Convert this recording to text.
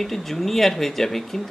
একটু জুনিয়র হয়ে যাবে, কিন্তু।